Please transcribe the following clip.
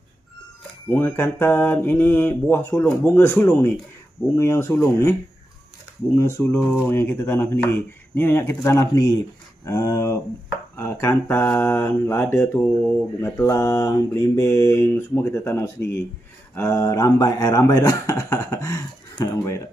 Bunga kantan ini buah sulung, bunga sulung ni. Bunga yang sulung ni. Bunga sulung yang kita tanam sendiri. Ni banyak kita tanam sendiri. Kantan, lada tu, bunga telang, belimbing, semua kita tanam sendiri. Rambai dah. Rambai dah.